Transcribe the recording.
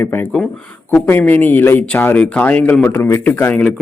பயக்கும். குப்பைமேனி இலை சாறு காயங்கள் மற்றும் வெட்டு காயங்களுக்கு.